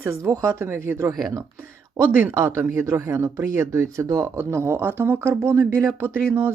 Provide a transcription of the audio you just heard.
З двох атомів гідрогену. Один атом гідрогену приєднується до одного атома карбону біля потрійного.